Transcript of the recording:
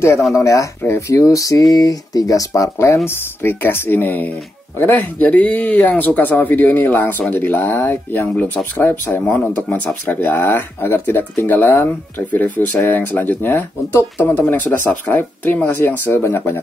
Itu ya teman-teman ya, review si 3 Sparklence Recast ini. Oke deh, jadi yang suka sama video ini langsung aja di like. Yang belum subscribe, saya mohon untuk mensubscribe ya, agar tidak ketinggalan review-review saya yang selanjutnya. Untuk teman-teman yang sudah subscribe, terima kasih yang sebanyak-banyak.